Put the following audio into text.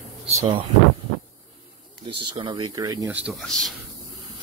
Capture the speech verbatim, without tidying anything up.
So this is gonna be great news to us.